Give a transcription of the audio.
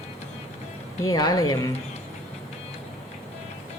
ఈ ఆలయం.